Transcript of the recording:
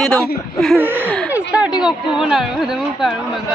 Starting okko na aru, édémpé aru.